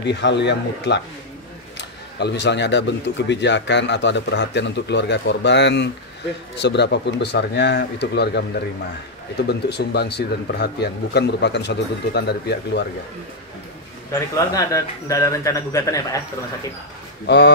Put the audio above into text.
Di hal yang mutlak. Kalau misalnya ada bentuk kebijakan atau ada perhatian untuk keluarga korban, seberapapun besarnya itu keluarga menerima. Itu bentuk sumbangsi dan perhatian, bukan merupakan suatu tuntutan dari pihak keluarga. Dari keluarga tidak ada rencana gugatan ya Pak ya ke rumah sakit?